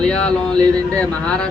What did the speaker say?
మలయాళం లేదంటే మహారాష్ట్ర.